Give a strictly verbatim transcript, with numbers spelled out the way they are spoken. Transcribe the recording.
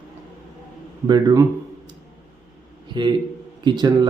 Bedroom हे किचनला.